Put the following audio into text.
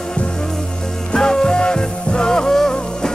Overflow.